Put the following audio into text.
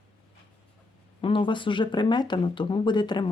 Воно у вас вже приметано, тому буде тримати.